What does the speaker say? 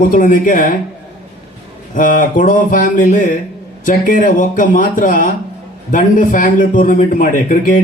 ಗೊತ್ತುಳನಕ್ಕೆ ಕೊಡವ ಫ್ಯಾಮಿಲಿಲಿ ಚಕ್ಕೇರೆ ಒಕ್ಕ ಮಾತ್ರ ದಂಡು family tournament ಮಾಡಿ ಕ್ರಿಕೆಟ್.